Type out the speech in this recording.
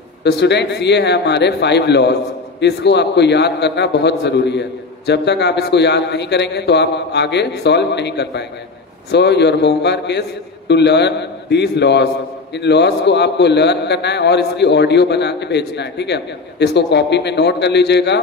तो स्टूडेंट्स, ये है हमारे 5 लॉज। इसको आपको याद करना बहुत जरूरी है। जब तक आप इसको याद नहीं करेंगे तो आप आगे सॉल्व नहीं कर पाएंगे। So your homework is to learn these laws. In laws को आपको लर्न करना है और इसकी ऑडियो बना के भेजना है, ठीक है। इसको कॉपी में नोट कर लीजिएगा।